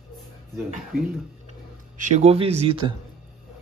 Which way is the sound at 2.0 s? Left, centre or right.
Right.